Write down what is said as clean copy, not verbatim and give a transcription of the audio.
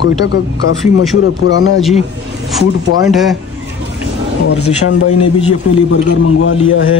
क्वेटा का काफ़ी मशहूर और पुराना जी फूड पॉइंट है। और ज़ीशान भाई ने भी जी अपने लिए बर्गर मंगवा लिया है।